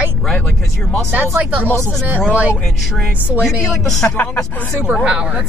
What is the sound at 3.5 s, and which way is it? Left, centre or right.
Speech, centre.